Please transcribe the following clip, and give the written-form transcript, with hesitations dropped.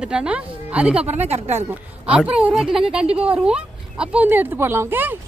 வந்துட்டோம்னா அதுக்கப்புறம் தான் கரெக்டா இருக்கும். அப்புறம் ஒரு வாட்டி நாங்க கண்டிப்பா வருவோம், அப்போ வந்து எடுத்து போடலாம். ஓகே.